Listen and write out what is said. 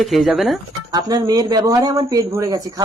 খেয়ে যাবে না? আপনার মেয়ের ব্যবহারে আমার পেট ভরে গেছে।